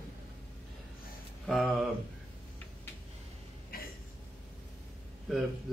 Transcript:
The